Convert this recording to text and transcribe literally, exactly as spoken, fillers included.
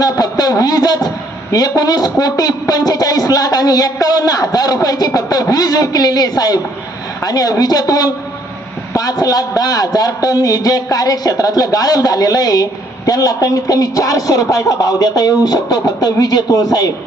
फक्त वीजच एकोणीस कोटी पंचेचाळीस लाख आणि एकावन्न हजार रुपयाची फक्त वीज विकलेली आहे साहेब. आणि या विजेतून पाच लाख दहा हजार टन हे जे कार्यक्षेत्रातलं गाळप झालेलं आहे, त्यांना कमीत कमी चारशे रुपयाचा भाव देता येऊ शकतो फक्त विजेतून साहेब.